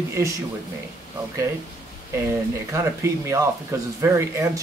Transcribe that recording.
Issue with me, okay? And it kind of peed me off because it's very